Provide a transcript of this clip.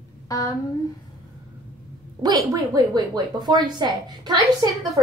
Wait, wait, wait, wait, wait. Before you say, can I just say that the